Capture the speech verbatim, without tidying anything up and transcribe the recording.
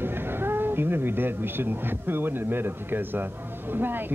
Even if we did, we shouldn't, we wouldn't admit it because uh, Right.